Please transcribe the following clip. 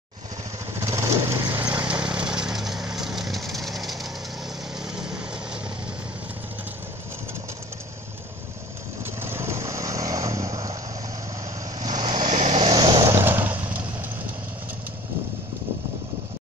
(no speech)